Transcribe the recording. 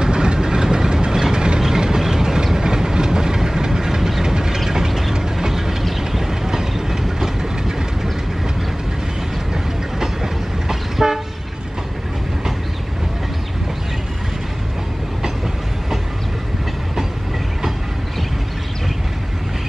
(no speech)